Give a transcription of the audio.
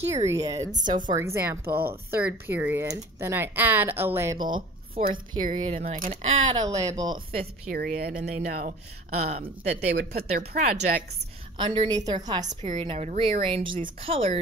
Periods. So for example, third period, then I add a label, fourth period, and then I can add a label, fifth period, and they know that they would put their projects underneath their class period, and I would rearrange these colors.